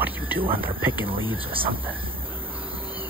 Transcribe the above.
What are you doing? They're picking leaves or something.